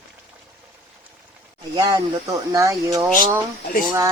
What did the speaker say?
Ayan, luto na yung bunga.